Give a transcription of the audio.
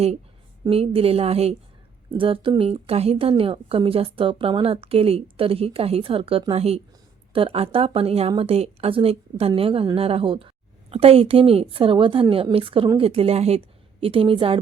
मी दिलेला आहे. जर तुम्ही काही धान्य कमी जास्त प्रमाणात केली तरीही काहीच हरकत नाही. तर आता आपण यामध्ये अजून एक धान्य घालणार आहोत. आता इथे मी सर्व धान्य मिक्स करून घेतलेले आहेत. इथे मी जाड.